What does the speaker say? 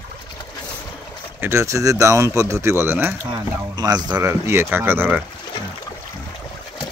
এটা হচ্ছে যে দাউন পদ্ধতি বলে না? হ্যাঁ, দাউন। মাছ ধরার ইয়ে, কাঁকড়া ধরার। হ্যাঁ।